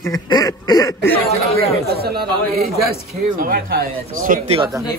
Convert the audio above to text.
এই জাস্ট খেয়ে সত্যি কথা।